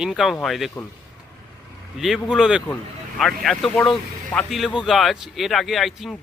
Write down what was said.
Income হয়। দেখুন লেবুগুলো দেখুন, আর এত বড় পাতিলেবু গাছ এর আগে I think.